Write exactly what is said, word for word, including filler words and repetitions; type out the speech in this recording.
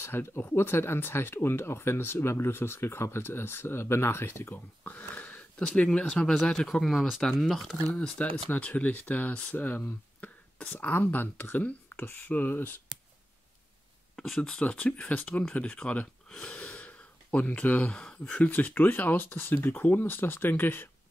Halt auch Uhrzeit anzeigt und auch wenn es über Bluetooth gekoppelt ist, äh, Benachrichtigung. Das legen wir erstmal beiseite, gucken mal, was da noch drin ist. Da ist natürlich das, ähm, das Armband drin. Das äh, ist, das sitzt da ziemlich fest drin, finde ich gerade. Und äh, fühlt sich durchaus, das Silikon ist das, denke ich.